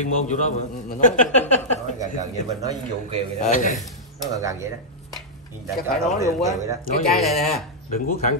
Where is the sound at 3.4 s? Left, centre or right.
Left.